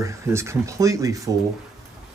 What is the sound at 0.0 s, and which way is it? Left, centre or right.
Speech, centre.